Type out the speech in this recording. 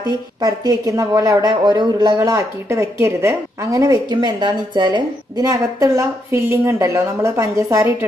പരത്തി വെക്കുന്ന പോലെ അവിടെ ഓരോ ഉരുളകളാക്കിയിട്ട് വെക്കരുത്. അങ്ങനെ വെക്കുമ്പോൾ എന്താന്ന് വെച്ചാൽ ഇതിനകത്തുള്ള ഫില്ലിംഗ് ഉണ്ടല്ലോ, നമ്മൾ പഞ്ചസാര.